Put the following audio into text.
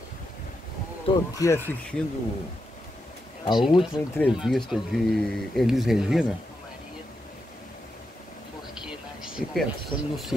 Estou aqui assistindo a última entrevista de Elis Regina e pensando no